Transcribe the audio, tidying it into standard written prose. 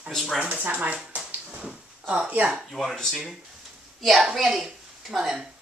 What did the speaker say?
Miss Brown? It's not my... Oh, yeah. You wanted to see me? Yeah, Randy, come on in.